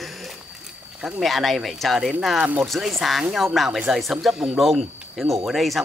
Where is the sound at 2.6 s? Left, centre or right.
Centre.